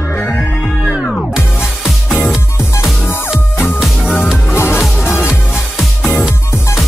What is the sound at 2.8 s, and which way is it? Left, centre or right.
Music, left.